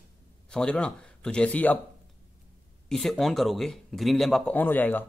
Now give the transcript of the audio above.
समझ रहे हो ना। तो जैसे ही आप इसे ऑन करोगे ग्रीन लैंप आपका ऑन हो जाएगा।